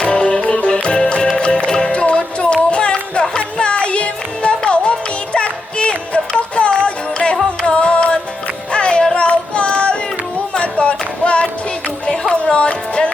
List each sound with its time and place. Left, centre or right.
0.0 s music: left
9.1 s child singing: left
10.6 s a sound: left
12.3 s music: left